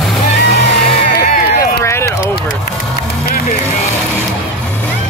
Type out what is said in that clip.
He just ran it over.